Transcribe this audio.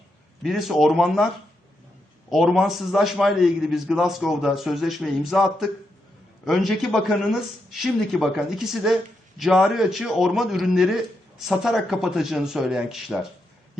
Birisi ormanlar. Ormansızlaşmayla ilgili biz Glasgow'da sözleşmeye imza attık. Önceki bakanınız, şimdiki bakan, ikisi de cari açığı orman ürünleri satarak kapatacağını söyleyen kişiler.